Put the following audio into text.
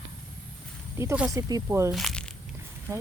Dito kasi, people,